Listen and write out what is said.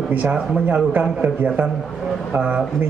Bisa menyalurkan kegiatan.